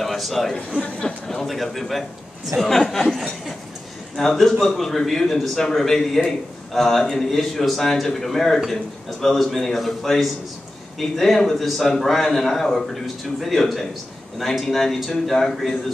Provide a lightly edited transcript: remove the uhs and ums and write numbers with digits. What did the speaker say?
I saw you. I don't think I've been back. So. Now, this book was reviewed in December of '88 in the issue of Scientific American, as well as many other places. He then, with his son Brian in Iowa, produced two videotapes. In 1992, Don created his